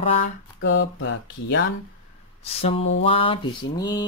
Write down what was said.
Ke bagian semua di sini.